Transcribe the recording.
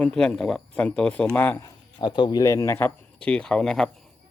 เพื่อนๆกับ Xanthosoma atrovirens นะครับ ชื่อเขานะครับ